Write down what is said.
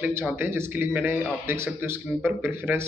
चाहते हैं, जिसके लिए मैंने आप देख सकते हो स्क्रीन पर प्रेफरेंस।